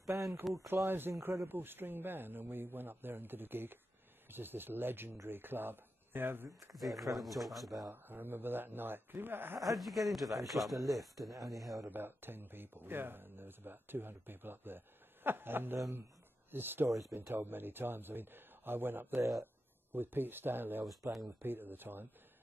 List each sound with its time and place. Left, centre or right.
0.0 s a sound: right
0.8 s a man's voice: right
6.7 s speech: centre
7.9 s speech: right
9.8 s speech: centre
11.3 s speech: right
11.9 s speech: right
21.0 s speech: right
21.4 s speech: right